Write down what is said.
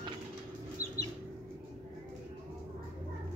(no speech)